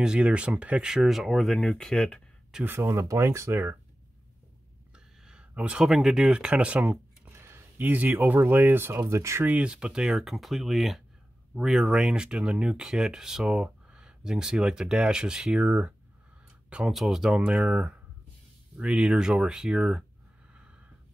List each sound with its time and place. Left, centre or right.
0.0 s speech: centre
2.8 s speech: right
4.9 s a sound: centre
5.5 s speech: right
5.8 s speech: centre; by 7.0 s right
7.3 s a sound: right
7.8 s speech: right
9.0 s speech: right
9.4 s speech: right
9.7 s speech: centre
16.9 s speech: centre
17.4 s speech: centre